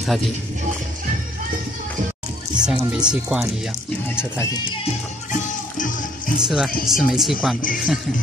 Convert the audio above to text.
泰迪，像个煤气罐一样，这泰迪，是吧？是煤气罐的。